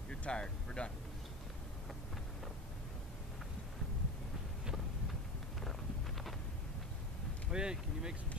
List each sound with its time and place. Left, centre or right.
0.2 s speech: centre
5.6 s a sound: centre
7.5 s speech: centre